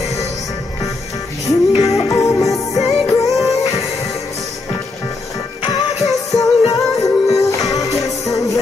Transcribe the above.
You know all my secrets. I can't stop loving you. I can't stop.